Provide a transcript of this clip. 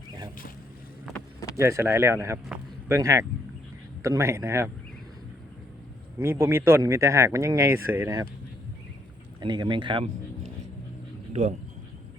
นะครับ ย่อยสลายแล้วนะครับ เบื้องหัก ต้นไม้นะครับ มีบ่มีต้นมีแต่หากมันยังไงเสยนะครับ อันนี้ก็แมงคำ ด้วง